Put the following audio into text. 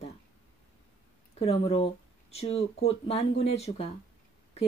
그러므로 주 곧 만군의 주가.